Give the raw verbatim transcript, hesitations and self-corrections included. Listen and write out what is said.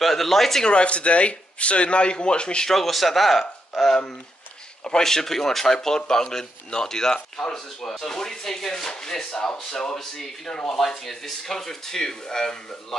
But the lighting arrived today, so now you can watch me struggle set that up. Um, I probably should put you on a tripod, but I'm gonna not do that. How does this work? So I've already taken this out, so obviously if you don't know what lighting is, this comes with two um, lights.